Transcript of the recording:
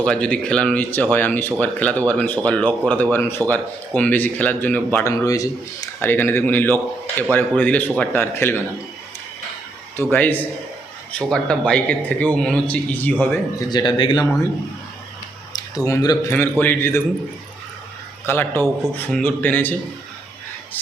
শোকার যদি খেলানোর ইচ্ছা হয়, আপনি শোকার খেলাতে পারবেন, শোকার লক করাতে পারবেন। শোকার কম বেশি খেলার জন্য বাটন রয়েছে। আর এখানে দেখুন, এই লক এপারে করে দিলে শোকারটা আর খেলবে না। তো গাইস, শোকারটা বাইকের থেকেও মনে হচ্ছে ইজি হবে, যেটা দেখলাম আমি। তো বন্ধুরা, ফ্রেমের কোয়ালিটি দেখুন, কালারটাও খুব সুন্দর টেনেছে।